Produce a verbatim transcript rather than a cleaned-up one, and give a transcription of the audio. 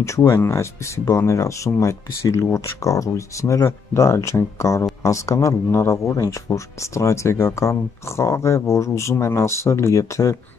Ինչու են այսպիսի բաներ ասում այդպիսի լուրջ կառույցները, դա էլ չենք կարող հասկանալ, հնարավոր է ինչ-որ ստրատեգական խաղ է, որ ուզում են ասել, եթե։